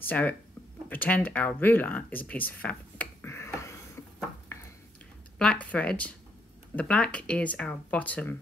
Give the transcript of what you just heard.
So pretend our ruler is a piece of fabric. Black thread. The black is our bottom